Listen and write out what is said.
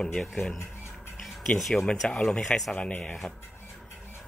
เยอะเกิน กลิ่นเขียวมันจะอารมณ์คล้ายๆสาระแหน่ครับ